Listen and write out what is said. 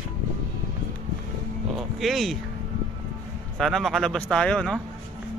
Okay. Sana makalabas tayo, no?